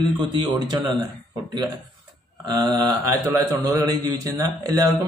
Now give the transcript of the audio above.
കുത്തി ഓടിച്ചോണ്ട് വന്ന കുട്ടികൾ 1990കളിൽ ജീവിച്ചിരുന്ന എല്ലാവർക്കും.